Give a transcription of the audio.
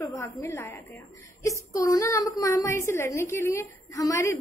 प्रभाव में लाया गया। इस कोरोना नामक महामारी से लड़ने के लिए हमारे